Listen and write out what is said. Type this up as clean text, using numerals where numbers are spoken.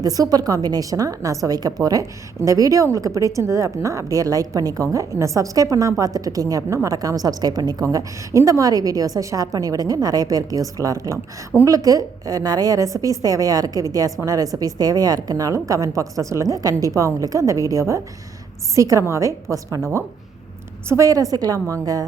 இது சூப்பர் காம்பினேஷனாக நான் சுவைக்க போகிறேன். இந்த வீடியோ உங்களுக்கு பிடிச்சிருந்தது அப்படின்னா அப்படியே லைக் பண்ணிக்கோங்க. இன்னும் சப்ஸ்கிரைப் பண்ணாமல் பார்த்துட்ருக்கீங்க அப்படின்னா மறக்காமல் சப்ஸ்கிரைப் பண்ணிக்கோங்க. இந்த மாதிரி வீடியோஸை ஷேர் பண்ணி விடுங்க, நிறைய பேருக்கு யூஸ்ஃபுல்லாக இருக்கலாம். உங்களுக்கு நிறைய ரெசிபீஸ் தேவையாக இருக்குது, வித்தியாசமான ரெசிபீஸ் தேவையாக இருக்குன்னாலும் கமெண்ட் பாக்ஸில் சொல்லுங்கள். கண்டிப்பாக உங்களுக்கு அந்த வீடியோவை சீக்கிரமாகவே போஸ்ட் பண்ணுவோம். சுவையை ரசிக்கலாம் வாங்க.